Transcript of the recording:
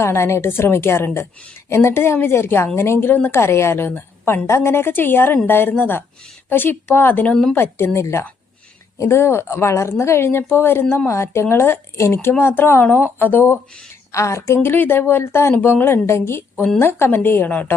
കാണാനായിട്ട് ശ്രമിക്കാറുണ്ട്. എന്നിട്ട് ഞാൻ വിചാരിക്കും അങ്ങനെയെങ്കിലും ഒന്ന് കരയാലോ എന്ന്. പണ്ട് അങ്ങനെയൊക്കെ ചെയ്യാറുണ്ടായിരുന്നതാ. പക്ഷെ ഇപ്പോൾ അതിനൊന്നും പറ്റുന്നില്ല. ഇത് വളർന്നു കഴിഞ്ഞപ്പോൾ വരുന്ന മാറ്റങ്ങൾ എനിക്ക് മാത്രമാണോ അതോ ആർക്കെങ്കിലും ഇതേപോലത്തെ അനുഭവങ്ങൾ ഉണ്ടെങ്കിൽ ഒന്ന് കമൻറ്റ് ചെയ്യണം കേട്ടോ.